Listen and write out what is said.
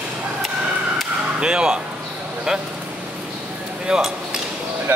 Nyoe nyawa. Hah? Nyoe nyawa.